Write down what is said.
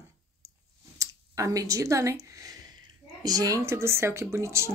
A medida, né? Gente do céu, que bonitinho.